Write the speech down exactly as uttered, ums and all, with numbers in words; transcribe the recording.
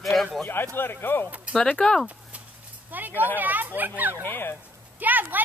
I'd let it go. Let it go. You're Let it go, gonna have an Dad. explosion in your hands. Dad, let